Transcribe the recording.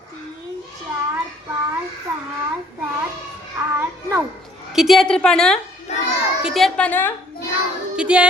3, 4, 5, 6, 7, 8, 9. किती आहेत रे पानं? किती आहेत पानं? किती आहेत?